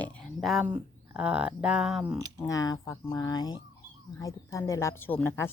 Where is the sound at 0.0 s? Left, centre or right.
Centre.